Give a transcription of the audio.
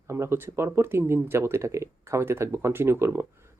আমরা হচ্ছে পরপর 3 দিন যাবত এটাকে খাওয়াইতে থাকবো, কন্টিনিউ করবো।